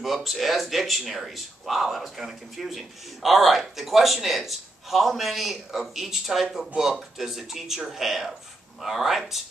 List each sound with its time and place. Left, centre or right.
0.0 s speech: centre